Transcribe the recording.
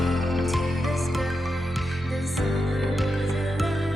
To the sky, the summer was alive.